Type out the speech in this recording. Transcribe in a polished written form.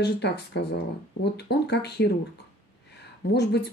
Даже так сказала. Вот он как хирург. Может быть,